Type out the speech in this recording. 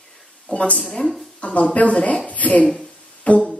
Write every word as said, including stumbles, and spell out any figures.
Començarem amb el peu dret fent punt.